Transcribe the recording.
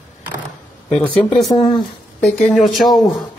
Pero siempre es un pequeño show.